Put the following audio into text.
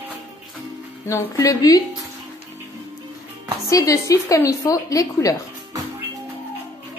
Donc le but, c'est de suivre comme il faut les couleurs.